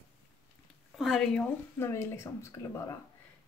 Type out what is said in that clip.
Och här är jag när vi liksom skulle bara.